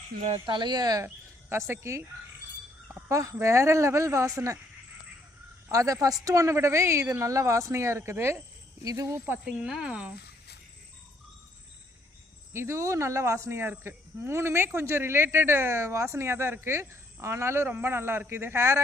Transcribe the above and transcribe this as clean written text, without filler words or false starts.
இந்த தலையை கசக்கி அப்பா வேறு லெவல் வாசனை. அதை ஃபஸ்ட்டு ஒன்று விடவே இது நல்ல வாசனையாக இருக்குது. இதுவும் பார்த்திங்கன்னா இதுவும் நல்ல வாசனையாக இருக்குது. மூணுமே கொஞ்சம் ரிலேட்டடு வாசனையாக தான் இருக்குது. ஆனாலும் ரொம்ப நல்லா இருக்குது. இது ஹேர்.